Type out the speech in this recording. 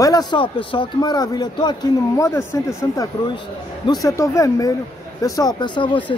Olha só, pessoal, que maravilha. Eu tô aqui no Moda Center Santa Cruz, no setor vermelho. Pessoal, peço a vocês,